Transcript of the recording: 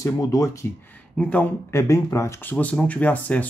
mudou aqui. Então, é bem prático. Se você não tiver acesso